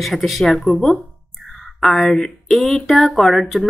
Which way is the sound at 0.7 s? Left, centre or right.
Centre.